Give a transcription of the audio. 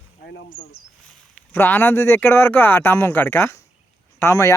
ఆయన అమ్ముతాడు. ఇప్పుడు ఆనంద్ ఎక్కడి వరకు? ఆ టామం కాడికా? టామ.